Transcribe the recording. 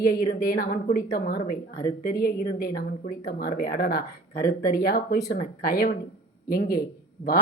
இருந்தேன் அவன் குடித்த மார்பை, அறுத்தெறிய இருந்தேன் அவன் குடித்த மார்பை. அடடா, கருத்தறியா பொய் சொன்ன கயவன் எங்கே? வா.